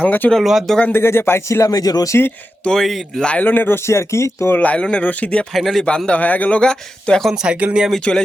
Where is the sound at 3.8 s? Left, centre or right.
Left.